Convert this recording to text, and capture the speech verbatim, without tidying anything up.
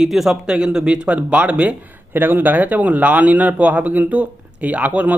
দ্বিতীয় সপ্তাহে কিন্তু বৃষ্টিপাত বাড়বে, সেটা কিন্তু দেখা যাচ্ছে। এবং লা নিনার প্রভাবে কিন্তু এই আগস্ট মাস।